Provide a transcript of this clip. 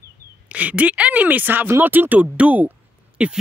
The enemies have nothing to do. If